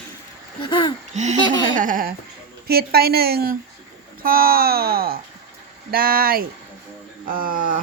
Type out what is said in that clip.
ผิดไปหนึ่งข้อได้